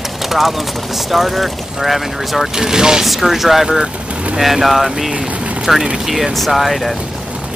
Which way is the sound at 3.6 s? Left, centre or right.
Right.